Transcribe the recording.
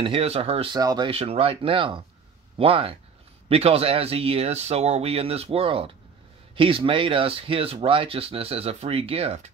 In his or her salvation right now. Why? Because as he is, so are we in this world. He's made us his righteousness as a free gift.